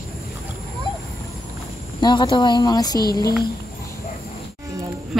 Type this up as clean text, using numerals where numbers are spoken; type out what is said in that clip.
Nakakatawa yung mga sili.